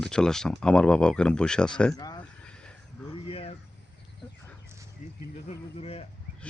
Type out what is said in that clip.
চলে আসলাম। আমার বাবা ওখানে বসে আছে।